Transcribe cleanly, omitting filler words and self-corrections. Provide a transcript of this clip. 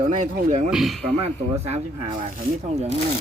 ในทองเหลืองมันประมาณตัวละ35 บาทครับมีทองเหลืองข้างใน